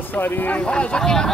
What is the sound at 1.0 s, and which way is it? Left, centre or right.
Speech, centre.